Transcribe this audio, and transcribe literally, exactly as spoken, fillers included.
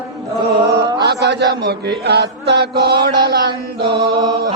అకజముఖి అత్త కోడలందో.